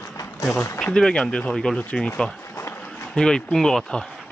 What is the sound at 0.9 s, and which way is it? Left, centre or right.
Speech, centre.